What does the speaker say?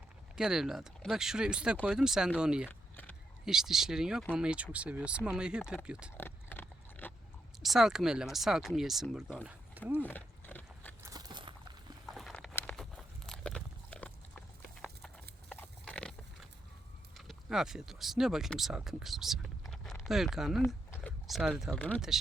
Gel evladım. Bak şuraya üste koydum, sen de onu ye. Hiç dişlerin yok, mamayı çok seviyorsun. Mamayı hep hep yut. Salkım elleme. Salkım yesin burada onu. Tamam mı? Afiyet olsun. Ne bakayım salkım kızım sen. Doyur karnını. Saadet ablana teşekkür.